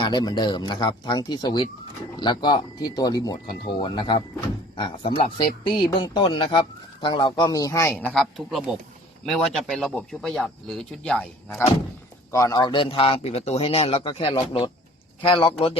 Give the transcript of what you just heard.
งานได้เหมือนเดิมนะครับ ทั้งที่สวิตช์แล้วก็ที่ตัวรีโมทคอนโทรลนะครับ สำหรับ safety เบื้องต้นนะครับ ทางเราก็มีให้นะครับ ทุกระบบไม่ว่าจะเป็นระบบชุดประหยัดหรือชุดใหญ่นะครับ ก่อนออกเดินทางปิดประตูให้แน่นแล้วก็แค่ล็อกรถ แค่ล็อกรถ